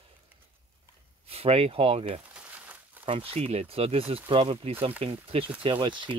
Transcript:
Frey Jorge from Chile. So this is probably something Trichocera is